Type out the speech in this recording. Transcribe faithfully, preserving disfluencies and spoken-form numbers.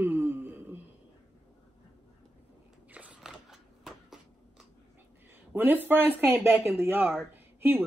When his friends came back in the yard, he was